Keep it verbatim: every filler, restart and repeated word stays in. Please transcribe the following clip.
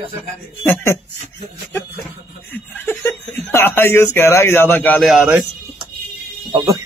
आयुष कह रहा है कि ज्यादा काले आ रहे। अब तो।